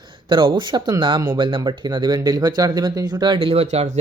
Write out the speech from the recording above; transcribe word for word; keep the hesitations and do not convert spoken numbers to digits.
তারা অবশ্যই আপনার নাম, মোবাইল নাম্বার, ঠিকানা দেবেন। ডেলিভারি চার্জ দেবেন তিনশো টাকা। Delivery charge.